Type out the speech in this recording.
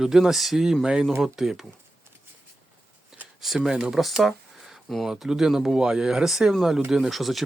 Людина сімейного типу, сімейного образця. От, людина буває агресивна, людина, якщо зачепила.